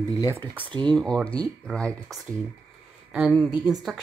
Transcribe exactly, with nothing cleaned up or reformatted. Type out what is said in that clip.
The left extreme or the right extreme. And the instruction.